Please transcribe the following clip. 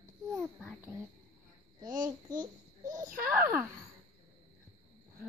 Yeah, about it.